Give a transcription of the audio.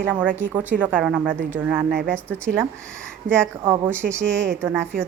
ওরা কী করছিল, কারণ আমরা দুইজন রান্নায় ব্যস্ত ছিলাম। যাক, অবশেষে তো নাফিও।